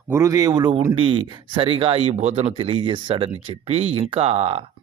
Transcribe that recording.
గురుదేవులు ఉండి సరిగా ఈ బోధను తెలియజేస్తాడని చెప్పి ఇంకా.